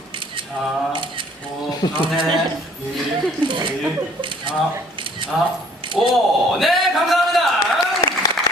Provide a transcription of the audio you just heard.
4, 5, 가운데 1, 1, 4, 4, 5. 네, 감사합니다.